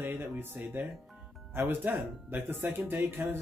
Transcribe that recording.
Day that we stayed there, I was done. Like the second day kind of.